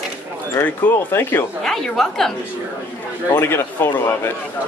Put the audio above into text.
Very cool, thank you. Yeah, you're welcome. I want to get a photo of it.